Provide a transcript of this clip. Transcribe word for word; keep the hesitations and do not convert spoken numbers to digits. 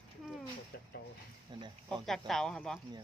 อืม ออกจากเตา นั่นแหละ ออกจากเตาค่ะบ่ เนี่ย